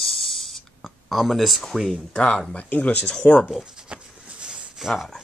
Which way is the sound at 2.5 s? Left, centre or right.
Left.